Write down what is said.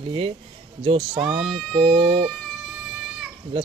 लिए जो शाम को।